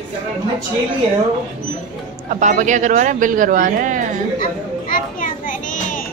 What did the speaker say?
हमने 6 लिए हैं। अब पापा क्या करवा रहे हैं? बिल करवा रहे हैं। आप क्या करें?